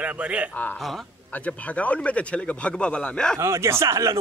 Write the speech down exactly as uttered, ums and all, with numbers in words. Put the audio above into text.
बराबर है। हां आ जे भगाउन में जे छलै भगवा वाला में, हां जे साह लग।